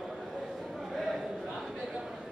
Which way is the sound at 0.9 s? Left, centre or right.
Centre.